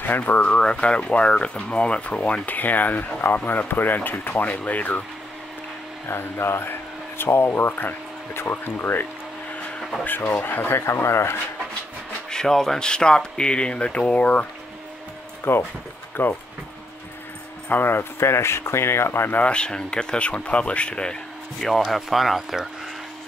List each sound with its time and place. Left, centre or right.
0.0 s speech: left
6.0 s speech: left
10.0 s speech: left
12.3 s speech: centre
15.5 s speech: left
17.6 s speech: left
19.3 s speech: centre